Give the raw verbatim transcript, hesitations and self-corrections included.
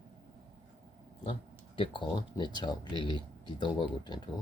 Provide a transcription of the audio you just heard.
နော်တစ်ခွန်နှစ်ခြောက်လေးလေးဒီသုံးကွက်ကိုတင်ထိုး။